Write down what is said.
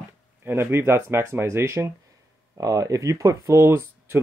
And I believe that's maximization. If you put flows to